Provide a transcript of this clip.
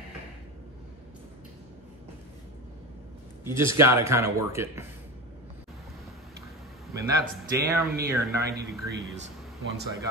You just gotta kind of work it. I mean, that's damn near 90 degrees once I got.